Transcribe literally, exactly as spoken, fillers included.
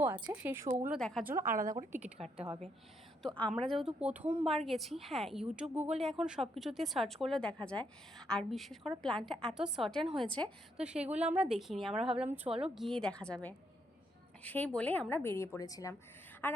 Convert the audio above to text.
আছে, সেই শোগুলো দেখার জন্য আলাদা করে টিকিট কাটতে হবে। তো আমরা যেহেতু প্রথমবার গেছি, হ্যাঁ, ইউটিউব গুগলে এখন সব কিছুতে সার্চ করলে দেখা যায়। আর বিশেষ করে প্ল্যানটা এত সার্টেন হয়েছে, তো সেগুলো আমরা দেখিনি, আমরা ভাবলাম চলো গিয়ে দেখা যাবে, সেই বলেই আমরা বেরিয়ে পড়েছিলাম। আর।